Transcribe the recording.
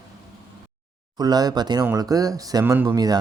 ஃபுல்லாகவே பார்த்தீங்கன்னா உங்களுக்கு செம்மண் பூமி தான்.